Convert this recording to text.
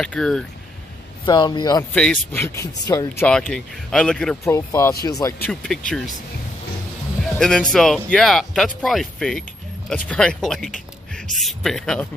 Hacker found me on Facebook and started talking. I look at her profile. She has like 2 pictures. And then so, yeah, that's probably fake. That's probably like spam.